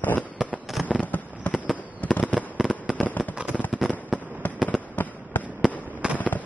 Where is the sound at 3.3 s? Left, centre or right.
Right.